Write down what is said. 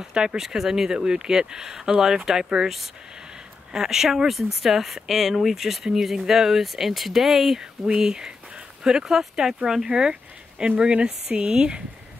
Diapers because I knew that we would get a lot of diapers at showers and stuff, and we've just been using those. And today we put a cloth diaper on her, and we're gonna see.